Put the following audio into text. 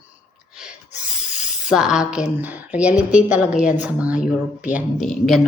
Sa akin, reality talaga yan sa mga European. Di, ganon.